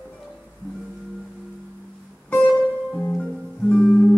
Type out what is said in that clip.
(no speech)